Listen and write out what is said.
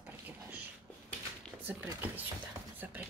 Запрыгиваешь. Запрыгивай сюда. Запрыгивай.